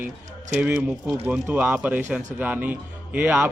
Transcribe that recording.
చెవి, ముక్కు, గొంతు ఆపరేషన్స్ కానీ ఏ.